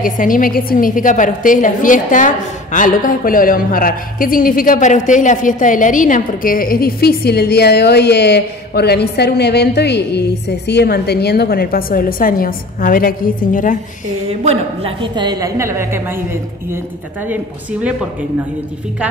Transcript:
Que se anime, ¿qué significa para ustedes la fiesta? Ah, Lucas después lo vamos a agarrar. ¿Qué significa para ustedes la fiesta de la harina? Porque es difícil el día de hoy organizar un evento y se sigue manteniendo con el paso de los años. A ver aquí, señora. Bueno, la fiesta de la harina, la verdad que es más identitaria imposible porque nos identifica.